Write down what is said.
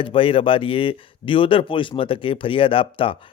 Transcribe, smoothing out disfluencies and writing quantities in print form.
ભાઈ રબારીએ દિયોદર પોલીસ મથકે ફરિયાદ આપતા.